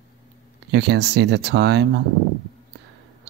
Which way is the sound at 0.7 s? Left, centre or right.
Right.